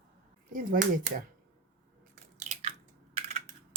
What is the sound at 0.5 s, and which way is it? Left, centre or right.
Speech, right.